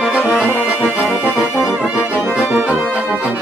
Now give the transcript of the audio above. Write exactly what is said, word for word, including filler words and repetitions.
(no speech)